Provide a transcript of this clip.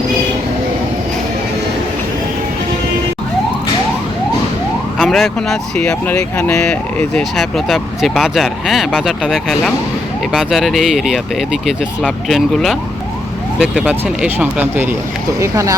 আমরা এখন আছি আপনার এখানে এই যে সাহেপ্রতাপ যে বাজার, হ্যাঁ বাজারটা দেখালাম, এই বাজারের এই এরিয়াতে এদিকে যে স্ল্যাব ট্রেনগুলো দেখতে পাচ্ছেন এই সংক্রান্ত এরিয়া। তো এখানে